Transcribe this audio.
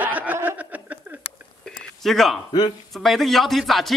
金哥，这买这个羊腿咋吃？